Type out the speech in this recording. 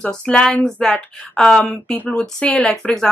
Or slangs that people would say, like for example.